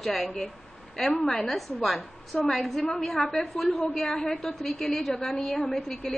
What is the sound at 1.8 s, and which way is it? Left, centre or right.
A woman's voice, centre.